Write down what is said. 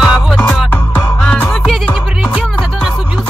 Вот, ну, Федя не прилетел, но зато нас убил.